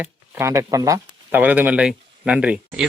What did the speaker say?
Contact பண்ணலாம், தவறுதுமில்லை. நன்றி.